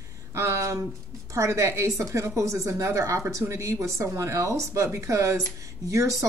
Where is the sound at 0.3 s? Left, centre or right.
Right.